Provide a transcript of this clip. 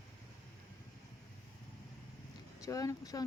ช่วง